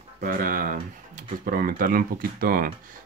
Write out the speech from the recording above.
Para aumentarle un poquito.